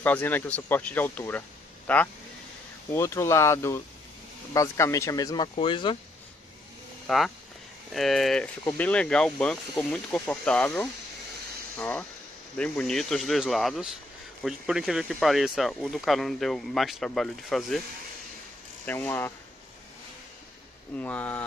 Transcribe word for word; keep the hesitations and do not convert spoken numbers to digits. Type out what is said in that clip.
Fazendo aqui o suporte de altura, tá? O outro lado, basicamente a mesma coisa, tá? É, ficou bem legal o banco, ficou muito confortável, ó, bem bonito os dois lados. Por incrível que pareça, o do carona deu mais trabalho de fazer. Tem uma, uma